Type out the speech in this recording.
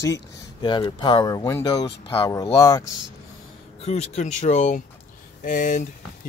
Seat. You have your power windows, power locks, cruise control, and